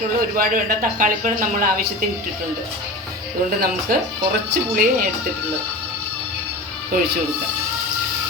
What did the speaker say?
ഒരുപാട് വേണ്ട, തക്കാളിപ്പഴം നമ്മൾ ആവശ്യത്തിന് ഇട്ടിട്ടുണ്ട്. അതുകൊണ്ട് നമുക്ക് കുറച്ച് പുളിയേ ഞാൻ എടുത്തിട്ടുള്ളൂ. ഒഴിച്ചു കൊടുക്കാം.